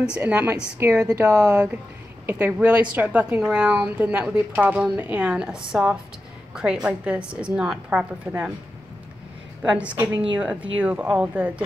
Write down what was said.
And that might scare the dog. If they really start bucking around, then that would be a problem, and a soft crate like this is not proper for them. But I'm just giving you a view of all the